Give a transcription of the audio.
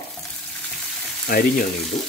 അരിഞ്ഞങ്ങ് ഇട്ടു.